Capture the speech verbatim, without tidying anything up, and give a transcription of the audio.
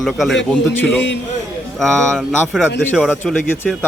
বাল্যকালের বন্ধু ছিল, না ফেরার দেশে ওরা চলে গিয়েছে।